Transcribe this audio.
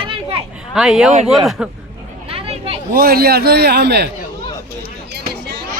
હા, એવું બોલો. ઓરિયા જોઈએ અમે.